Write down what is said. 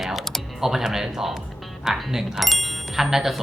แล้วเอาไปทำอะไรได้ต่อ อ่ะหนึ่งครับ ท่านน่าจะส